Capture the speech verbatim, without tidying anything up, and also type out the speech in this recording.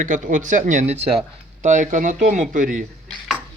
Наприклад, оця, ні, не ця, та, яка на тому пері.